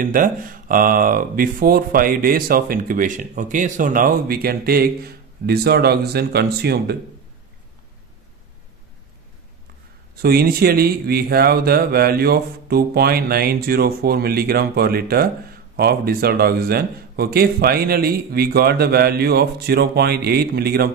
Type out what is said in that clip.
In the before 5 days of incubation. Okay, so now we can take dissolved oxygen consumed. So initially we have the value of 2.904 milligram per liter of dissolved oxygen. Okay, finally we got the value of 0.8 milligram.